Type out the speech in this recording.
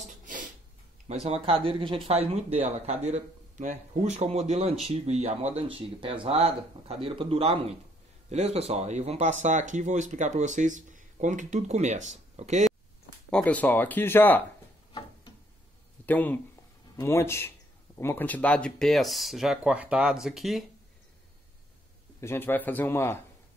Mas é uma cadeira que a gente faz muito dela, cadeira, né, rústica é o modelo antigo e a moda antiga, pesada, uma cadeira para durar muito. Beleza, pessoal? Aí vamos passar aqui e vou explicar para vocês como que tudo começa, ok? Bom, pessoal, aqui já tem um monte, uma quantidade de pés já cortados aqui. A gente vai fazer uma